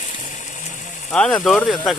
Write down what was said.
Aynen doğru diyorsun.